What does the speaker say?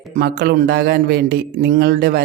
മക്കളുണ്ടാകാൻ വേണ്ടി നിങ്ങളുടെ.